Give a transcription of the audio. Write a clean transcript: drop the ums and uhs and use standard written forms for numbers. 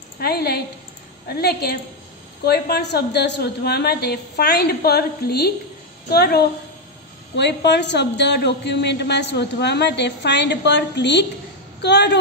Highlight એટલે કે કોઈ પણ શબ્દ શોધવા માટે ફાઇન્ડ પર ક્લિક કરો. કોઈ પણ શબ્દ ડોક્યુમેન્ટમાં શોધવા માટે ફાઇન્ડ પર ક્લિક કરો.